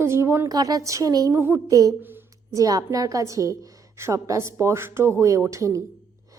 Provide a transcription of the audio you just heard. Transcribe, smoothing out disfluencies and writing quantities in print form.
জীবন কাটাচ্ছেন এই মুহূর্তে যে আপনার কাছে সবটা স্পষ্ট হয়ে ওঠেনি।